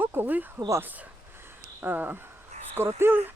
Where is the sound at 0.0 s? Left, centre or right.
Right.